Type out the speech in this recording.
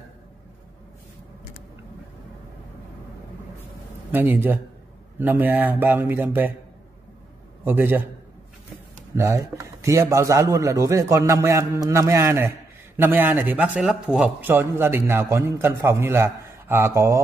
Bác nhìn chưa? 50A 30 mA. Ok chưa? Đấy. Thì em báo giá luôn là đối với con 50A này, 50A này thì bác sẽ lắp phù hợp cho những gia đình nào có những căn phòng như là có.